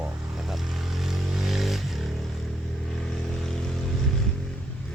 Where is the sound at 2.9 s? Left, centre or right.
Centre.